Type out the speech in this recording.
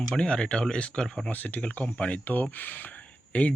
Company, আর এটা হলো square pharmaceutical company. তো এই